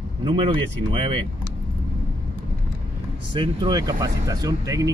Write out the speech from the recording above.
Número 19. Centro de Capacitación Técnica.